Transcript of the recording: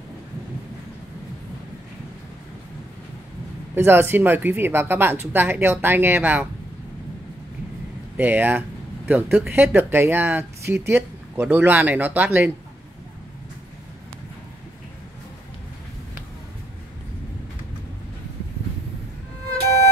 Bây giờ xin mời quý vị và các bạn chúng ta hãy đeo tai nghe vào để thưởng thức hết được cái chi tiết của đôi loa này nó toát lên.